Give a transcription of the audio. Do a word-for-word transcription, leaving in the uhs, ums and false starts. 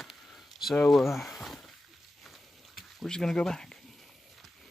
So, uh, we're just gonna go back.